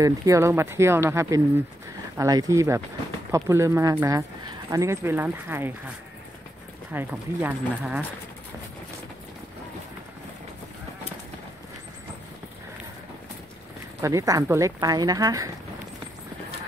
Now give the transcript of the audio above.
ดินเที่ยวแล้วมาเที่ยวนะคะ เป็น อะไรที่แบบ popular มากนะคะ อันนี้ก็จะเป็นร้านไทยค่ะ ไทยของพี่ยันนะคะ ตอนนี้ตามตัวเล็กไปนะคะ